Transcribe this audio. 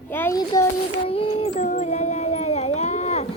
Я їду, їду, їду, ля-ля-ля-ля-ля.